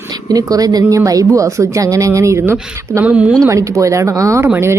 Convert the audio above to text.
പിന്നെ കുറേ നേരം ഞാൻ വൈബും ആസ്വദിച്ച് അങ്ങനെ അങ്ങനെ ഇരുന്നു. അപ്പം നമ്മൾ 3 മണിക്ക് പോയതാണ്, 6 മണി വരെ.